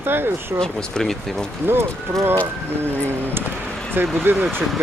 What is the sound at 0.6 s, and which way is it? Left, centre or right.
Speech, centre.